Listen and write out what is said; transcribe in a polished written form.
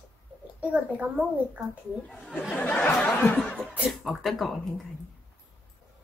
이거 내가 먹을까, 그냥? 먹던 거 먹는 거 아니야?